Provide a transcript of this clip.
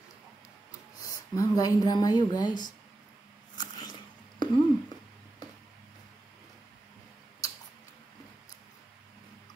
Mangga Indramayu guys.